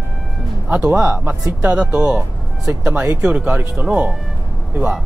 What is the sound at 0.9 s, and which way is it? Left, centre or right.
Speech, right.